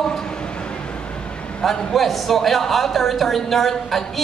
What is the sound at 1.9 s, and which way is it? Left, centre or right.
A woman's voice, centre.